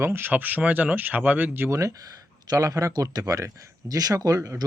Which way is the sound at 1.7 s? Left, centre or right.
Right.